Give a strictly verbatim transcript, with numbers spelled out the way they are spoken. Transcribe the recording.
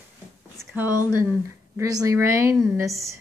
It's cold and drizzly rain, and this